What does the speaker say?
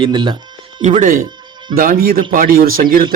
ഇവിടെ ദാവീദ് പാടിയ ഒരു സങ്കീർത്തനം.